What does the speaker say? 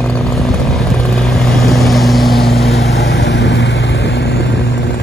(no speech)